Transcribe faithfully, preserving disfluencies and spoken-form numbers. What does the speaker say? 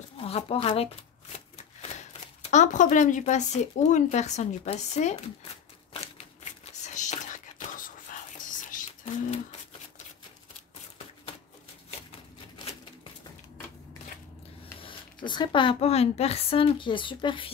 En rapport avec un problème du passé ou une personne du passé. Sagittaire quatorze au vingt, Sagittaire. Ce serait par rapport à une personne qui est superficielle.